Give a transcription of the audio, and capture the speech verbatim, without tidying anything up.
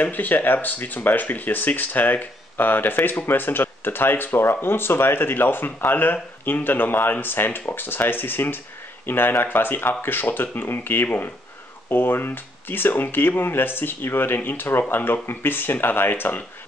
Sämtliche Apps, wie zum Beispiel hier Sixtag, äh, der Facebook Messenger, Datei Explorer und so weiter, die laufen alle in der normalen Sandbox. Das heißt, sie sind in einer quasi abgeschotteten Umgebung. Und diese Umgebung lässt sich über den Interop Unlock ein bisschen erweitern.